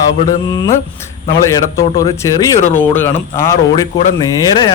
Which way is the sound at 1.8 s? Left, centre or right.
Centre.